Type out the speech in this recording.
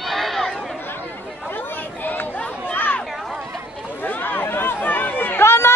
Go.